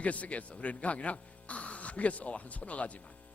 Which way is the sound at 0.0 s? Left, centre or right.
Left.